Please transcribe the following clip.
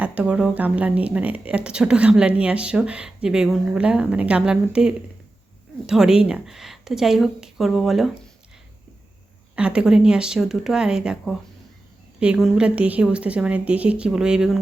এত বড় গামলা নিয়ে, মানে এত ছোটো গামলা নিয়ে আসছো যে বেগুনগুলা মানে গামলার মধ্যে ধরেই না। তো যাই হোক, কী করবো বলো, হাতে করে নিয়ে আসছে ও দুটো। আর এই দেখো বেগুনগুলো দেখে বুঝতেছে, মানে দেখে কী বলবো, এই বেগুন।